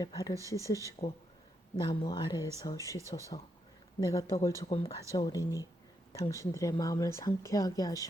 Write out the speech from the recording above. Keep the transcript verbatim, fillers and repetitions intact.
발을 씻으시고 나무 아래에서 쉬소서. 내가 떡을 조금 가져오리니 당신들의 마음을 상쾌하게 하시며.